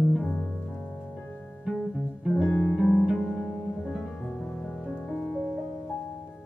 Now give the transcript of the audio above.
(no speech)